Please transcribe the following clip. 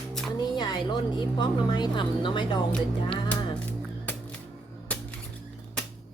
วันนี้ยายล่นอีป๊อกหน่อไม้ทำหน่อไม้ดองเด้อจ้า